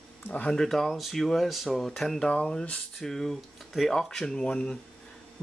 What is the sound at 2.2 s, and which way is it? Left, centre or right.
Speech, centre.